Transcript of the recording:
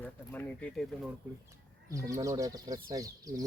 ಮೊನ್ನೆ ಇಟ್ಟು ಇದ್ದು ನೋಡ್ಕೊಳ್ಳಿ, ಒಮ್ಮೆ ನೋಡಿ ಆಟ ಫ್ರೆಶ್ ಆಗಿ.